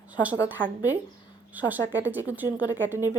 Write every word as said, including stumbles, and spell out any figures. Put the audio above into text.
শসা তো থাকবেই, শসা কেটে চিকন চিকন করে কেটে নেবেন।